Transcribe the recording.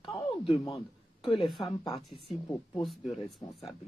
Quand on demande que les femmes participent aux postes de responsabilité,